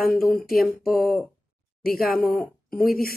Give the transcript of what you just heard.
Un tiempo, digamos, muy difícil.